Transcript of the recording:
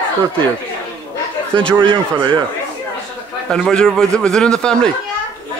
30 years. Since you were a young fella, yeah. And was it in the family?